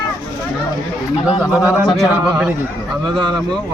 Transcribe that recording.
అన్నదానము.